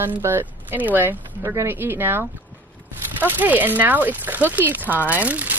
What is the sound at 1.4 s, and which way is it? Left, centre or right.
Speech, right.